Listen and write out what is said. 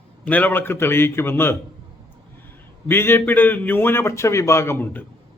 നിലവിളക്ക് തെളിയിക്കുമെന്ന്. BJPയുടെ ഒരു ന്യൂനപക്ഷ വിഭാഗമുണ്ട്.